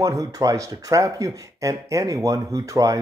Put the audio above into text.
who tries to trap you and anyone who tries